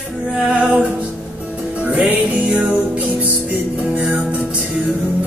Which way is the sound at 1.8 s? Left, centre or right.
Centre.